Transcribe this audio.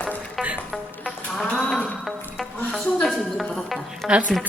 수영장 지금 문 닫았다. 아, 진짜?